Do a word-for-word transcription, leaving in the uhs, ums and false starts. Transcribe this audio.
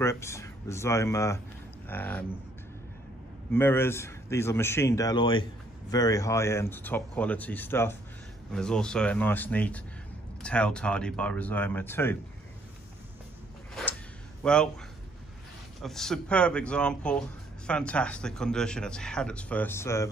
Grips, Rizoma um, mirrors. These are machined alloy, very high-end, top quality stuff. And there's also a nice neat tail tidy by Rizoma too. Well, a superb example, fantastic condition. It's had its first service.